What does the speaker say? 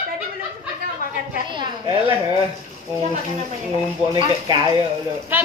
Tadi belum sebut nama kan, Kak? Iya. Eleh, ngumpulnya kayak kaya lo.